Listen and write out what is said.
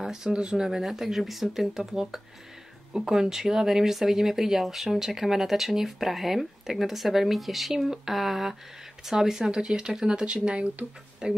Som dosť unavená, takže by som tento vlog ukončila. Verím, že sa vidíme pri ďalšom. Čaká ma natáčanie v Prahe, tak na to sa veľmi teším a chcela by som vám to tiež takto natočiť na YouTube. Tak.